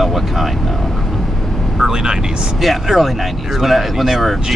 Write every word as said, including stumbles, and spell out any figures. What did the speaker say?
What kind though. Early nineties. Yeah, early nineties. Early when I, when they were.